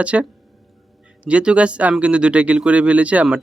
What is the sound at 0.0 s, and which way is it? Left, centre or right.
Speech, right.